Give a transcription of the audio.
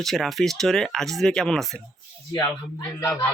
হচ্ছে রাফি স্টোরে। আজিজ ভাই, কেমন আছেন? জি, আলহামদুলিল্লাহ।